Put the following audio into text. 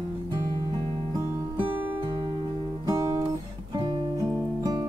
(no speech)